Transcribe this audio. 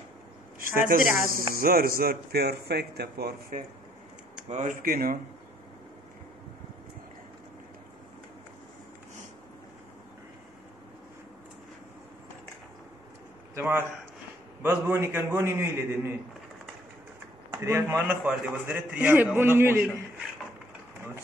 شتەکە زۆر زۆر perfect ە، perfect. باوەش بکەینەوە. جەماعەت بەس بۆنی کەن، بۆنی نوێی لێ دێ، نوێ. تریاکمان نەخواردێ، بەس دەرێ تریاکە. بۆنی نوێ لێ دێ.